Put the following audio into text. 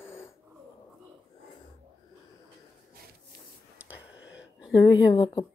And then we have like a